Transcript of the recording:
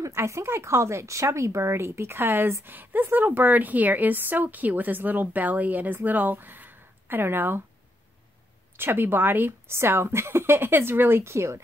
I think I called it Chubby Birdie because this little bird here is so cute with his little belly and his little, I don't know, chubby body. So it's really cute.